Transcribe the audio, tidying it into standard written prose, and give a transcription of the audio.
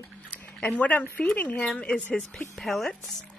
And what I'm feeding him is his pig pellets.